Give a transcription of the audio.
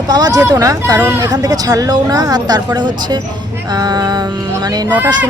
পাওয়া যেত না, কারণ এখান থেকে ছাড়লেও না। আর তারপরে হচ্ছে মানে 9টা।